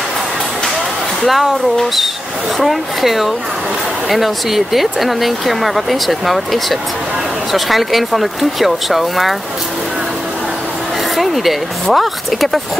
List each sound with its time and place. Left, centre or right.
1.2 s speech: centre
2.6 s speech: centre
11.1 s speech: centre